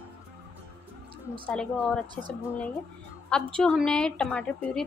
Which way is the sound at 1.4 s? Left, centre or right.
Centre.